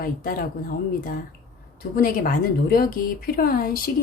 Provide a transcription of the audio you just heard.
있다라고 나옵니다. 두 분에게 많은 노력이 필요한 시기.